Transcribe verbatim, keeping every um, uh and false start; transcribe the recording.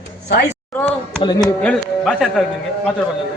ಸಾಯಿಸರು. ಅಲ್ಲ, ನೀವು ಹೇಳಿ, ಭಾಷೆ ಅರ್ಥ ಆಗುತ್ತೆ ನಿಮಗೆ, ಮಾತಾಡಬಾರ್ದು.